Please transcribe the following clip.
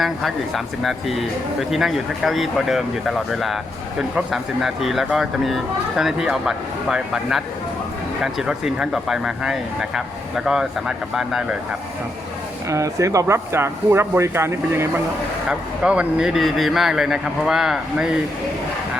นั่งพักอีก 30 นาที โดยที่นั่งอยู่ที่เก้าอี้ตัวเดิมอยู่ตลอดเวลา จนครบ 30 นาที แล้วก็จะมีเจ้าหน้าที่เอาบัตรนัด การฉีดวัคซีนครั้งต่อไปมาให้นะครับ แล้วก็สามารถกลับบ้านได้เลยครับ ครับ เสียงตอบรับจากผู้รับบริการนี่เป็นยังไงบ้างครับ ครับก็วันนี้ดีดีมากเลยนะครับ เพราะว่าไม่